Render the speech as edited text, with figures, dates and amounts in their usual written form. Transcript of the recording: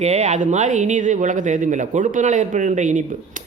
அது மாதிரி இனிது உலகத்தில் எதுவும் இல்லை. கொழுப்புனால ஏற்படுகின்ற இனிப்பு.